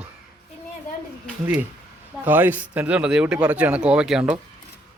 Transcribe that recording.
പിന്നെ എന്തി കായ്സ് തന്നിട്ടുണ്ടോ? ദേവുട്ടി പറിച്ചാണ് കോവയ്ക്കാണ്ടോ.